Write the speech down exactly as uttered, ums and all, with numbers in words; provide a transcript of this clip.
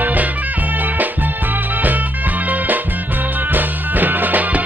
(no speech)